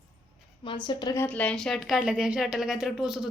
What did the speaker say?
माझं स्वेटर घातला आणि शर्ट काढला, त्या शर्टाला काहीतरी टोचत.